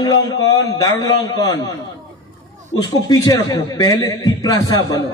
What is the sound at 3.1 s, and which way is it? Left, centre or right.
A man's voice, centre.